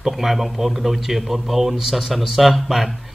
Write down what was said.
ពុកម៉ែបងប្អូនក៏ដូចជាបងប្អូនសិស្សានុសិស្សបាទ។